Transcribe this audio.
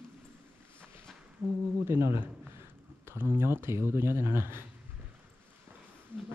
Ô, tên nào là thằng nhó thiểu tôi nhớ tên nào nè.